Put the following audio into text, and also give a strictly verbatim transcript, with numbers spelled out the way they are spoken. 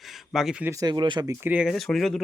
বাকি ফিলিপসেরগুলো সব বিক্রি হয়ে গেছে। সোনিরও দুটো।